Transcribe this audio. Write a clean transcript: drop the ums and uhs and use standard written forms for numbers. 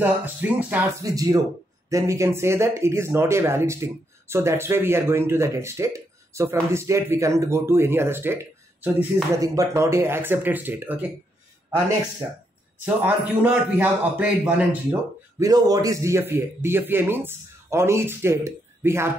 The string starts with 0, then we can say that it is not a valid string. So that's why we are going to the dead state. So from this state we can't go to any other state. So this is nothing but not a accepted state. Okay. Next, so on Q0 we have applied 1 and 0. We know what is DFA. DFA means on each state we have